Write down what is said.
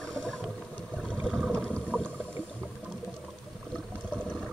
(no speech)